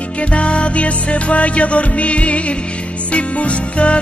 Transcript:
Y que nadie se vaya a dormir sin buscar.